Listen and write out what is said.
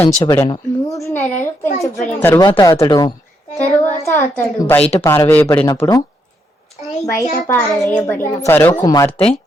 పెంచబడెను. 3 నెలలు పెంచబడెను. తరువాత అతడు తరువాత అతడు బయట పారవేయబడినప్పుడు బయట పారవేయబడిన ఫరో కుమార్తె.